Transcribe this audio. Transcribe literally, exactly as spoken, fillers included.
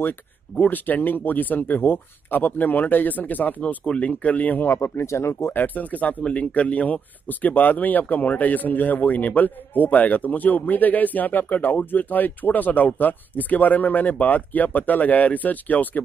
एक good standing position पे हो, आप अपने मोनेटाइजेशन के साथ में उसको लिंक कर लिए हो, आप अपने चैनल को एडसेंस के साथ में लिंक कर लिए हो, उसके बाद में ही आपका मोनेटाइजेशन जो है वो इनेबल हो पाएगा। तो मुझे उम्मीद है गाइस यहाँ पे आपका डाउट जो था, एक छोटा सा डाउट था, जिसके बारे में मैंने बात किया, पता लगाया, रिसर्च किया, उसके।